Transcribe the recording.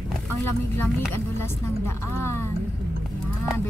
Ang lamig-lamig, ang dulas ng daan. Yan.